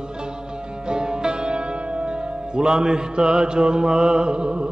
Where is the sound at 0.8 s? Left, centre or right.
Right.